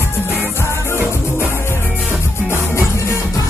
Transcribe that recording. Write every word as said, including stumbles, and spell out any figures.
'Cause I know who I am.